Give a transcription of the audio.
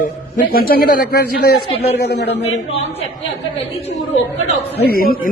మీరు కొంచెం కూడా రిక్వెస్ట్ చేసుకుంటున్నారు కదా మేడం మీరు. రాంగ్ చెప్తే అక్కడ వెళ్ళి చూడు, ఒక్కటి ఆక్సిజన్.